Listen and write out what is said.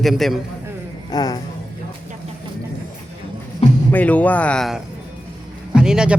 เต็มๆ ไม่รู้ว่า อันนี้น่าจะ